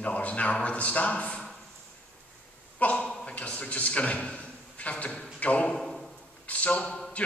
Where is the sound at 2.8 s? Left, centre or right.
Left.